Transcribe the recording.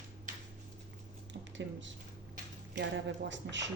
Optymizm. Wiara we własne siły.